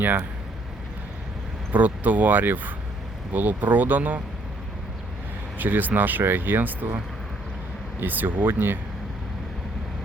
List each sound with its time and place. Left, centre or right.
0.0 s speech: right
1.7 s speech: right
5.5 s speech: right
8.0 s speech: right